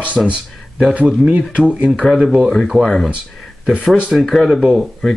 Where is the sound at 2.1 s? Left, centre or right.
Centre.